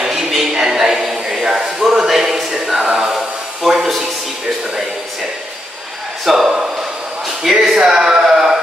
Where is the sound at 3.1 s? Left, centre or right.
Centre.